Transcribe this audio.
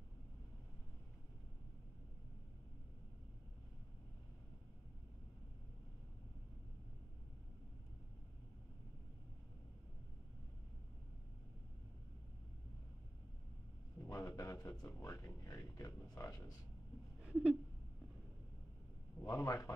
One of the benefits of working here, you get massages. A lot of my clients.